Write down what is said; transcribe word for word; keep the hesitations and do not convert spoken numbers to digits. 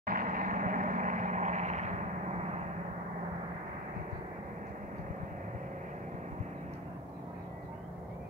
(no speech)